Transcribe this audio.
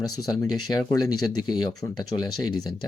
আমরা সোশ্যাল মিডিয়ায় শেয়ার করলে নিচের দিকে এই অপশনটা চলে আসে, এই ডিজাইনটা।